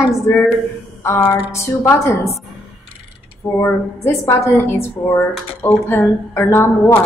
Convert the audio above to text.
There are two buttons. For this button is for open alarm 1.